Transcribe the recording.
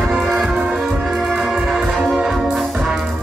(no speech)